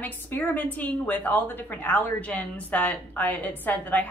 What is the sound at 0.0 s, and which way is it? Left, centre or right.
A woman's voice, left.